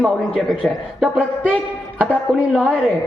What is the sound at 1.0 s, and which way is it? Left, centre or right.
Speech, centre.